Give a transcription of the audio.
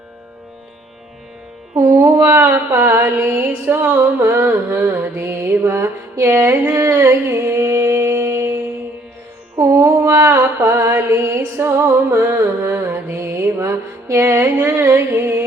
ಹೂವ ಪಾಲಿಸೋ ಮಹಾದೇವ ಎನಗೆ, ಹೂವ ಪಾಲಿಸೋ ಮಹಾದೇವ ಎನಗೆ.